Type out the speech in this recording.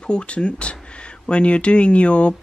Important when you're doing your